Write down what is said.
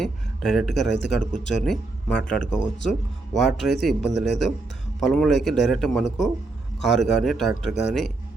డైరెక్ట్గా రైతు కాడ కూర్చొని మాట్లాడుకోవచ్చు. వాటర్ అయితే ఇబ్బంది లేదు. పొలంలోకి డైరెక్ట్ మనకు కారు కానీ ట్రాక్టర్ కానీ.